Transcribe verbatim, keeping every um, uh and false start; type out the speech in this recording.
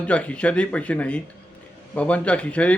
खिशातही पैसे नाहीत, बाबांच्या खिशातही.